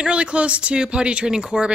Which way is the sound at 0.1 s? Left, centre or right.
Right.